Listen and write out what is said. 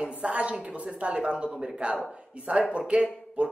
Mensagem que você está levando no mercado. E sabe por quê?